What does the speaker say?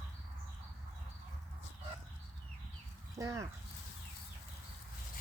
น่า